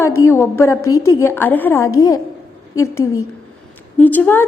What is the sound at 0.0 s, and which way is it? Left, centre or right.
A woman's voice, centre.